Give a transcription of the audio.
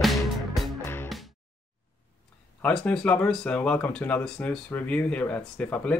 Hi snus lovers, and welcome to another snus review here at Stiff Upper Lip.